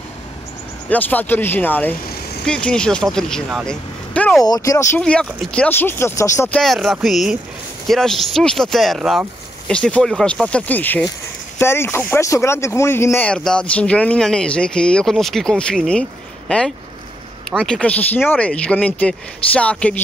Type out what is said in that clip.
L'asfalto originale. Qui finisce l'asfalto originale. Però tira su via, tira su sta terra qui, tira su sta terra e sti fogli con la spazzatrice per questo grande comune di merda di San Giovanni Milanese, che io conosco i confini, eh? Anche questo signore logicamente sa che